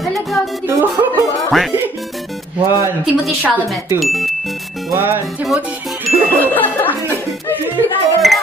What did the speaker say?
Hala, gago, di ko 1. Timothée Chalamet. 2. 1. Timothy.